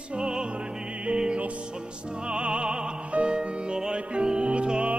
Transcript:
Sordi no son sta, no mai più.